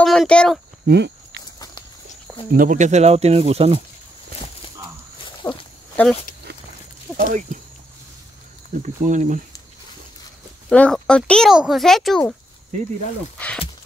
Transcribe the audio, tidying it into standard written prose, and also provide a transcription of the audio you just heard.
Como entero. No, porque ese lado tiene el gusano. Oh, tome. Ay. Me picó un animal. O tiro, Josechu. Sí, tíralo.